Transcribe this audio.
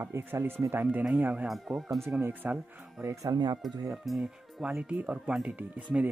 आप एक साल इसमें टाइम देना ही है आपको, कम से कम एक साल। और एक साल में आपको जो है अपनी क्वालिटी और क्वांटिटी इसमें।